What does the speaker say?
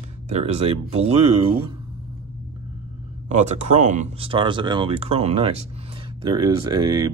There is a blue, oh, it's a chrome, Stars of MLB Chrome, nice. There is a